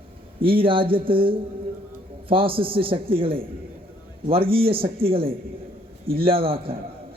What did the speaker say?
ഈ രാജ്യത്ത് ഫാസിസ്റ്റ് ശക്തികളെ, വർഗീയ ശക്തികളെ ഇല്ലാതാക്കാൻ.